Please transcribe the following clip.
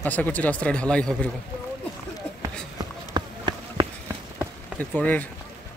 আশা করছি রাস্তাটা ঢালাই হবে এরকম। এরপরের।